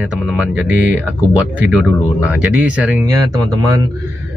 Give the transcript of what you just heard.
Teman-teman, jadi aku buat video dulu. Nah, jadi sharingnya teman-teman.